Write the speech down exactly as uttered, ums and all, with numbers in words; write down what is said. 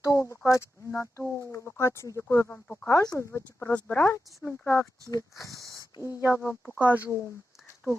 Ту лока... на ту локацію, яку я вам покажу, і ви типу розбираєтесь в Майнкрафті. І я вам покажу ту.